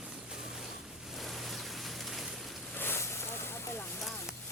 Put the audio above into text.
เราจะเอาไปหลังบ้าน